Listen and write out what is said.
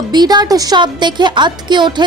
বিরাট সাপ দেখে আতকে ওঠে।